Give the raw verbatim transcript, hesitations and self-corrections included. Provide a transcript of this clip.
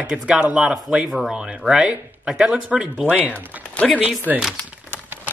Like it's got a lot of flavor on it, right? Like that looks pretty bland. Look at these things.